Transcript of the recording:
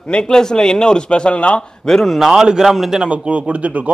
நெக்லஸ்ல என்ன ஒரு ஸ்பெஷல்னா வெறும் 4 கிராம்ல இருந்து நம்ம கொடுத்துட்டு இருக்கோம்.